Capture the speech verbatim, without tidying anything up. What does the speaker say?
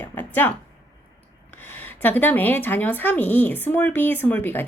맞죠? 자, 그 다음에 자녀 삼이 small b small b가.